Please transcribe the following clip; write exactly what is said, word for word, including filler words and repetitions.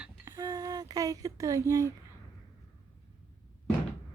ไก่คือตัวใหญ่.